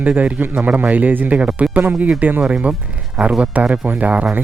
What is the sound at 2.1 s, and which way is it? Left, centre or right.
Speech, right.